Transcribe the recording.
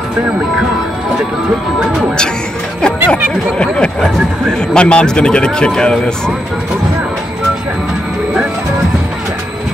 Family car that can take you anywhere. My mom's gonna get a kick out of this. Hotels, check. Restaurants, check.